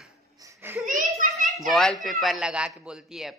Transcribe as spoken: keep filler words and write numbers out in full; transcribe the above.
Wallpaper लगा के बोलती है।